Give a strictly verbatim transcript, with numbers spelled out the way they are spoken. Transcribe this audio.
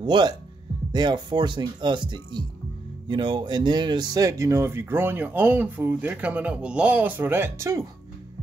What they are forcing us to eat, you know. And then it said, you know, if you're growing your own food, they're coming up with laws for that too.